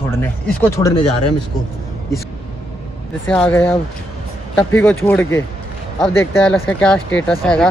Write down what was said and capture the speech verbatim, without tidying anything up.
छोड़ने, इसको छोड़ने जा रहे हैं हम इसको। इस जैसे आ गए अब टफ़ी को छोड़ के। अब देखते हैं एलेक्स का क्या स्टेटस हैगा।